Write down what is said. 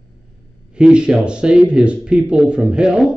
He shall save his people from hell.